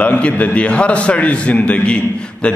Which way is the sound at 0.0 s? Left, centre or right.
Left.